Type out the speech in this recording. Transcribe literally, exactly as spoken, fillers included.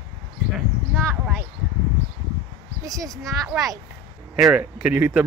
Okay. Not ripe. This is not ripe. Hear it. Can you eat them?